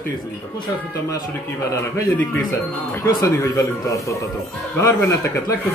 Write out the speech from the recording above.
Nézőink, a Kosárfutam második évadának negyedik része. Köszöni, hogy velünk tartottatok. Vár benneteket legközelebb.